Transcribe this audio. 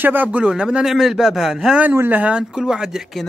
شباب قولوا لنا بدنا نعمل الباب هان هان ولا هان؟ كل واحد يحكي لنا.